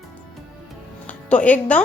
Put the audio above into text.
તો એકદમ.